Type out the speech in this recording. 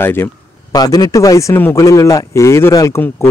കാര്യം. 18 വയസ്സിന് മുകളിലുള്ള ഏതൊരാൾക്കും.